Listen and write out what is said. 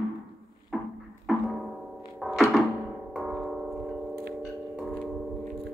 (no speech)